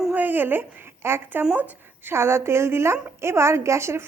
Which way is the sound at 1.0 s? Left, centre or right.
Right.